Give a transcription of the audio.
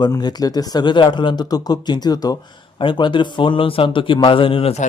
बनवून घेतले होते. सगळे तर आठवल्यानंतर तो खूप चिंतित होतो आणि कोणातरी फोन लावून सांगतो की माझा निर्णय झाला.